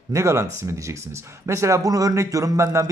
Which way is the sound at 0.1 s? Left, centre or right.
Right.